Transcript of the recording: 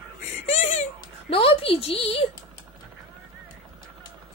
No RPG!